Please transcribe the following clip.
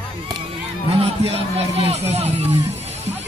Manatia luar biasa hari ini.